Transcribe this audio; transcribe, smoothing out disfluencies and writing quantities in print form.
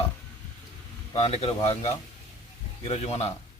ప్రణాళికలో భాగంగా ఈరోజు మన